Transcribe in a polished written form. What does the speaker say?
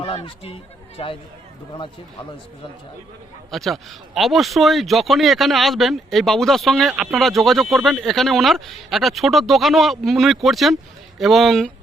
মিষ্টি চায়ের দোকান আছে, ভালো স্পেশাল চা। আচ্ছা, অবশ্যই যখনই এখানে আসবেন এই বাবুদার সঙ্গে আপনারা যোগাযোগ করবেন। এখানে ওনার একটা ছোট দোকানও উনি করছেন এবং।